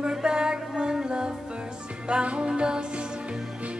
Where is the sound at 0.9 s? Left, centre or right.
Right.